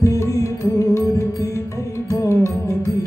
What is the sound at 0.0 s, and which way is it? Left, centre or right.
Music, left.